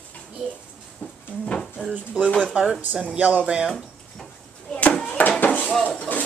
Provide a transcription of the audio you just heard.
Yeah. There's blue with hearts and yellow band. Yeah. Whoa.